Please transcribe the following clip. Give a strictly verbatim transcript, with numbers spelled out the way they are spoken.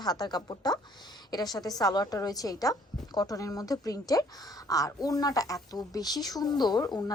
হাতার কাপড়টা, এটার সাথে সালোয়ারটা রয়েছে, এটা কটনের মধ্যে প্রিন্টের। আর ওড়নাটা এত বেশি সুন্দর, ওড়না।